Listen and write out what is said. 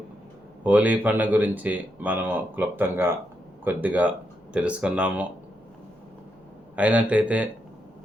హోలీ పండుగ గురించి మనము క్లుప్తంగా కొద్దిగా తెలుసుకున్నాము. అయినట్టయితే.